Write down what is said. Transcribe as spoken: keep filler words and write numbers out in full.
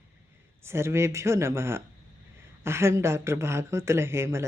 సర్వేభ్యో నమః. అహం డాక్టర్ భాగవతుల హేమలత.